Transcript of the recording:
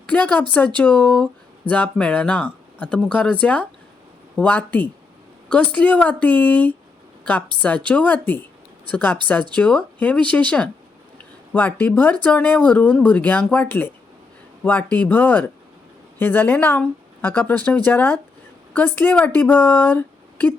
कितल्या कापसाच्यो? जाप मेळना. आतां मुखार वचया. वाती. कसल्यो वाती? कापसाच्यो वाती. सो कापसाच्यो हें विशेशण. वाटीभर चणे व्हरून भुरग्यांक वांटले. वाटीभर हें जालें नाम. हाका प्रश्न विचारात, कसले वाटीभर?